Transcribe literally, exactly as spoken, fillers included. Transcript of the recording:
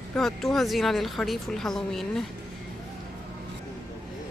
بيحطوها زينة للخريف والهالوين.